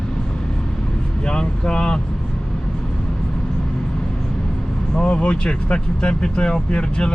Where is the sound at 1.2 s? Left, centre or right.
Centre.